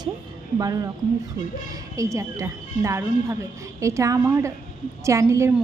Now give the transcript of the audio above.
12 রকমের ফুল। এই যে একটা দারুণভাবে, এটা আমার চ্যানেলের।